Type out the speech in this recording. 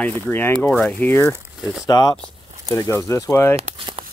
90-degree angle right here. It stops, then it goes this way.